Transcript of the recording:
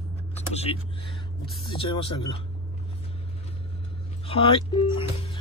少し落ち着いちゃいましたけど。はい。